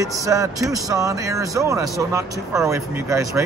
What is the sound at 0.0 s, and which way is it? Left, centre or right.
Speech, centre.